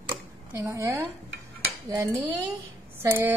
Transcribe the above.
Tengok ya. Yang ni saya